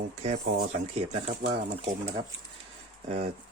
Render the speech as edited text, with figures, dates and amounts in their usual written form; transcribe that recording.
แค่พอสังเกตนะครับว่ามันคมนะครับ